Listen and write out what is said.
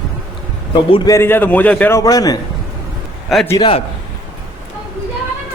તો બૂટ પહેરી જાય તો મોજા પહેરવા પડે ને. અરે ચિરાગ.